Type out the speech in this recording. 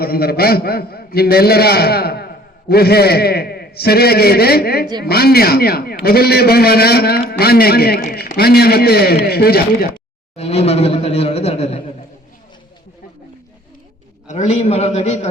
ಸಂದರ್ಭ ನಿಮ್ಮೆಲ್ಲರ ಊಹೆ ಸರಿಯಾಗಿ ಇದೆ. ಮಾನ್ಯ ಮೊದಲನೇ ಬಹುಮಾನ ಮಾನ್ಯಕ್ಕೆ, ಮಾನ್ಯ ಮತ್ತೆ ಪೂಜಾ. ಅರಳಿ ಮರದಲ್ಲಿ ತಳಿಯೊಳಗೆ. ಅರಳಿ ಮರದಡಿ.